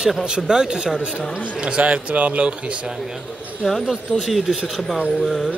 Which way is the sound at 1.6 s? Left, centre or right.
Right.